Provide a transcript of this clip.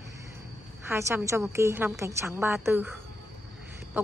200 cho một kỳ, long cánh trắng 34. Bông.